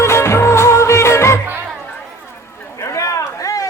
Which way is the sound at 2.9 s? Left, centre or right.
Left.